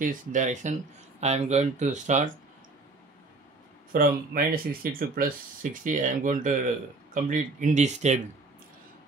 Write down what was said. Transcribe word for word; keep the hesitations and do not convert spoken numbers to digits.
This direction I am going to start from minus sixty to plus sixty. I am going to complete in this table.